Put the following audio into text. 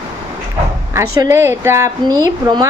আসলে এটা আপনি প্রমাণ।